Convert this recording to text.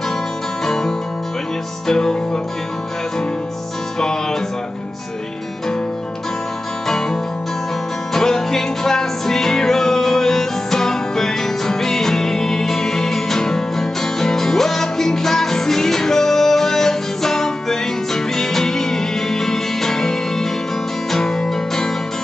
When you're still fucking peasants, as far as I can see. Working class hero is something to be. Working class hero is something to be.